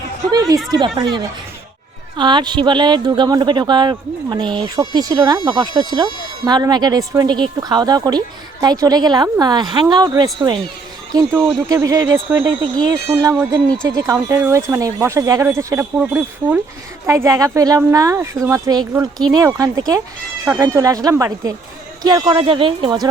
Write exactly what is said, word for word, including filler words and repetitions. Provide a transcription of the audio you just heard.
খুবই রিস্কি ব্যাপার হয়ে যাবে। আর শিবালয়ের দুর্গা মণ্ডপে ঢোকার মানে শক্তি ছিল না বা কষ্ট ছিল। ভাবলাম একটা রেস্টুরেন্টে গিয়ে একটু খাওয়া দাওয়া করি, তাই চলে গেলাম hang out restaurant. কিন্তু দুঃখের বিষয়, রেস্টুরেন্টে গিয়ে শুনলাম ওদের নিচে যে কাউন্টার রয়েছে, মানে বসার জায়গা রয়েছে, সেটা পুরোপুরি ফুল, তাই জায়গা পেলাম না। শুধুমাত্র এগ রোল কিনে ওখান থেকে শটান চলে আসলাম বাড়িতে। কী আর করা যাবে এবছর।